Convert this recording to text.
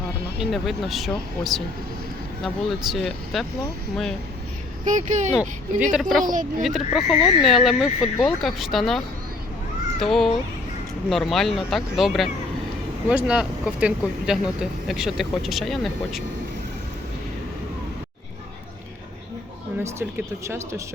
Гарно. І не видно, що осінь. На вулиці тепло, ми. Ну, вітер прохолодний, але ми в футболках, в штанах, то нормально, так, добре. Можна кофтинку вдягнути, якщо ти хочеш, а я не хочу. Настільки тут часто, що.